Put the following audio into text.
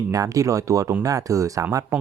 น้ำที่ลอยตัวตรงหน้าเธอสามารถป้อง